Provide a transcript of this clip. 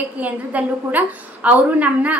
ಕೇಂದ್ರದಲ್ಲೂ ಕೂಡ ಅವರು ನಮ್ಮನ್ನ.